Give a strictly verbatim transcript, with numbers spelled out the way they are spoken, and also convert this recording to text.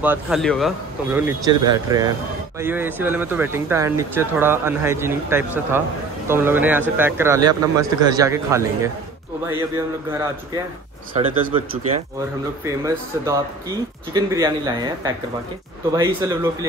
बाद खाली होगा तो हम लोग नीचे बैठ रहे हैं। भाई वो एसी वाले में तो वेटिंग था एंड नीचे थोड़ा अनहाइजीनिक टाइप से था, तो हम लोगों ने यहाँ से पैक करा लिया, अपना मस्त घर जाके खा लेंगे। तो भाई अभी हम लोग घर आ चुके हैं, साढ़े दस बज चुके हैं और हम लोग फेमस सदाब की चिकन बिरयानी लाए हैं पैक करवा के। तो भाई इस वाले व्लॉग के लिए।